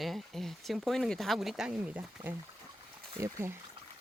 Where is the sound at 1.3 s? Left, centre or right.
Centre.